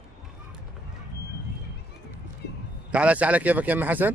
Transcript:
تعال هسه على كيفك يا أمي حسن.